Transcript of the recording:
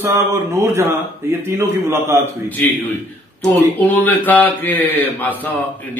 साहब और नूर जहां, ये तीनों की मुलाकात हुई। जी हुई। तो उन्होंने कहा कि मासा।